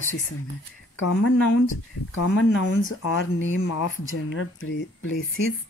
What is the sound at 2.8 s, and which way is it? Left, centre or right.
Speech, left.